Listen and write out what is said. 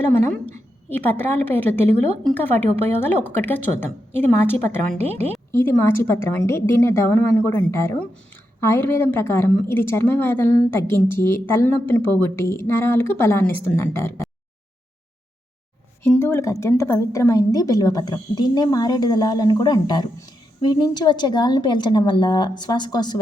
మనం ఈ పత్రాల పేర్లు తెలుగులో ఇంకా వాటి ఉపయోగాలు ఒక్కొక్కటిగా చూద్దాం. ఇది మాచీపత్రం అండి. ఇది మాచీపత్రం అండి. దీన్నే దవనం అని కూడా అంటారు. ఆయుర్వేదం ప్రకారం ఇది చర్మ వ్యాధులను తగ్గించి తలనొప్పిని పోగొట్టి నరాలకు బలాన్ని ఇస్తుందంటారు. హిందువులకు అత్యంత పవిత్రమైనది బిల్వపత్రం. దీన్నే మారేడు దళాలని కూడా అంటారు. వీటి నుంచి వచ్చే గాలిని పీల్చడం వల్ల శ్వాసకోశ.